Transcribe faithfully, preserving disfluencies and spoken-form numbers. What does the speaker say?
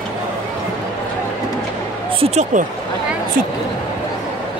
Сүт жокпу? Сүт.